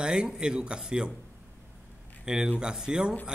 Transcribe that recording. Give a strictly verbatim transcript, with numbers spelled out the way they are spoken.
En educación. En educación.